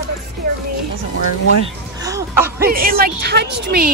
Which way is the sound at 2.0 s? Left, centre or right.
Centre.